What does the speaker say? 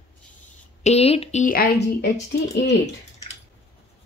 8, EIGHT, 8.